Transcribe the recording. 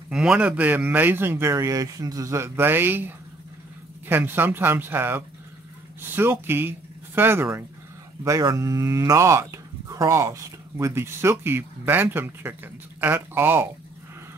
One of the amazing variations is that they can sometimes have silky feathering. They are not crossed with the silky bantam chickens at all.